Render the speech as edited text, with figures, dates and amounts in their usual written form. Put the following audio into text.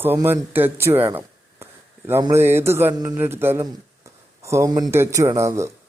Human touch വേണം. നമ്മൾ ഏത് കണ്ടന്റ് എടുത്താലും ഹ്യൂമൻ ടച്ച് വേണം അത്.